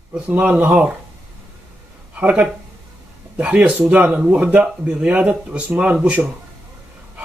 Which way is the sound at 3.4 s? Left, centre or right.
Right.